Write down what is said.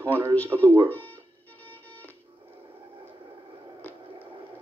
Corners of the world.